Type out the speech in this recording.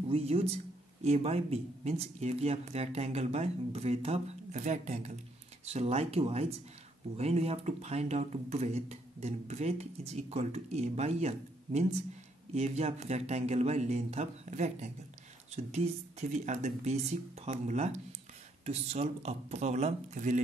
We use A by B, means area of rectangle by breadth of rectangle. So likewise, when we have to find out breadth, then breadth is equal to A by L, means area of rectangle by length of rectangle. So these three are the basic formula to solve a problem related.